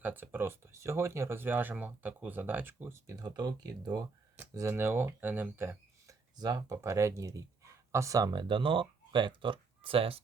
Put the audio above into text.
Це просто. Сьогодні розв'яжемо таку задачку з підготовки до ЗНО НМТ за попередній рік. А саме дано вектор C.